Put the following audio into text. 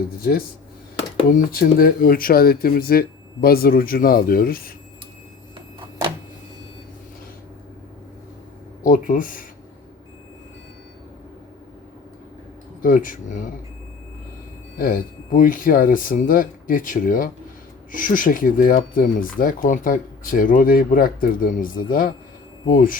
Edeceğiz. Bunun için de ölçü aletimizi buzzer ucuna alıyoruz. 30 ölçmüyor. Evet, bu iki arasında geçiriyor. Şu şekilde yaptığımızda kontak röleyi bıraktırdığımızda da bu uç.